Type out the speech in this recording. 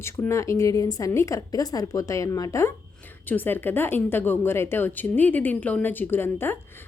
తెచ్చుకున్న ఇంగ్రీడియంట్స్ అన్నీ కరెక్ట్గా సరిపోతాయి అన్నమాట. చూసారు కదా, ఇంత గోంగూర అయితే వచ్చింది. ఇది దీంట్లో ఉన్న జిగురంతా.